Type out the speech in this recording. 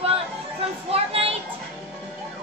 From Fortnite.